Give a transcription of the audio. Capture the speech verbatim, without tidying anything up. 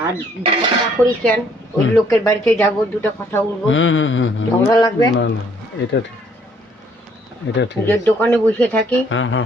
আর দোকানটা করি কেন, ওই লোকের বাড়িতে যাবো, দুটো কথা বলবো, হুম হুম হুম হুম। ঝগড়া লাগবে। না না, এটা ঠিক, এটা ঠিক। নিজের দোকানে বসে থাকি। হ্যাঁ হ্যাঁ।